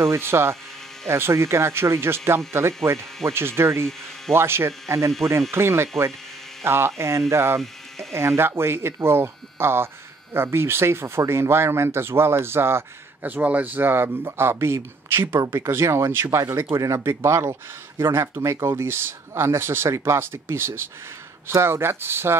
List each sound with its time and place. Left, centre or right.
0.0 s speech: right
13.2 s a man's voice: right
16.7 s speech: right